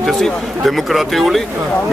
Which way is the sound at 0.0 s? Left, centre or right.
Centre.